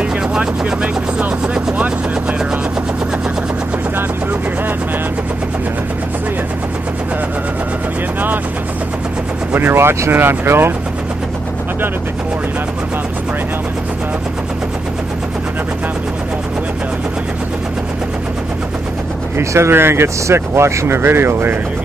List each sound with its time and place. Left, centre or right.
0.3 s speech: centre
9.6 s speech: right
19.5 s speech: right